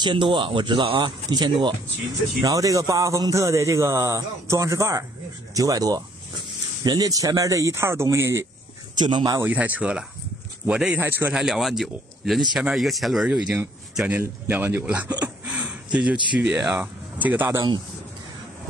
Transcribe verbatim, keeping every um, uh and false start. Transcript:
千多，我知道啊，一千多。然后这个巴丰特的这个装饰盖九百多，人家前面这一套东西就能买我一台车了，我这一台车才两万九，人家前面一个前轮就已经将近两万九了，这就区别啊。这个大灯。